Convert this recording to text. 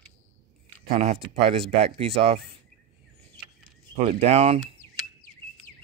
Kind of have to pry this back piece off, pull it down.